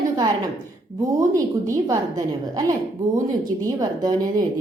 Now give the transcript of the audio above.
കാരണം? ഭൂനികുതി വർധനവ് അല്ലെ? ഭൂനികുതി വർധനവിനെതിരെ.